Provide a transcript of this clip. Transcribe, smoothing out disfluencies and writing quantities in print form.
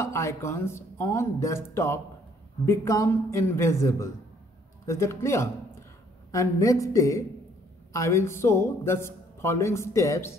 Icons on desktop become invisible. Is that clear? And next day I will show the following steps.